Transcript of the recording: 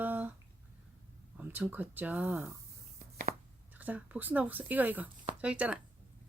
엄청 컸죠? 잠깐, 복숭아, 복숭아, 이거, 이거. 저기 있잖아.